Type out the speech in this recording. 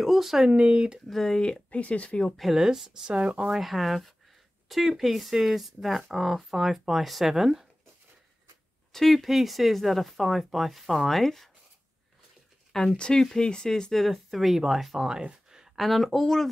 You also need the pieces for your pillars. So I have two pieces that are 5 by 7, two pieces that are 5 by 5, and two pieces that are 3 by 5. And on all of